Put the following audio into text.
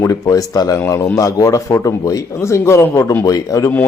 കൂടി പോയ സ്ഥലങ്ങളാണ്. ഒന്ന് അഗോഡ ഫോർട്ടും പോയി, ഒന്ന് സിങ്കോറം ഫോർട്ടും പോയി. ഒരു